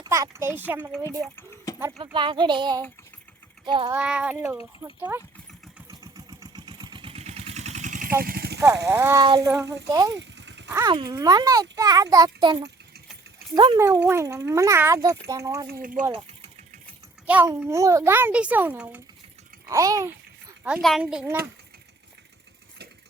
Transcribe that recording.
તે છે મારો વિડીયો. મારા પપ્પા આગળ કે ઓલું શું કહેવાય, કંઈક ઓલું શું કે, આ મને તે આદત તેનો ગમે એવું હોય ને, મને આદત તેનો નહીં. બોલો કે હું ગાંડી છું ને હું એ ગાંડી ના.